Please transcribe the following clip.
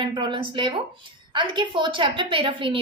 Problems లేవు. అందుకే fourth chapter pair of linear.